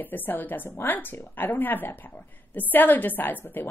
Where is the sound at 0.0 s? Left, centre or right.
Left.